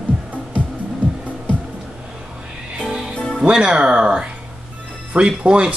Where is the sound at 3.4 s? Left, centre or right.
Centre.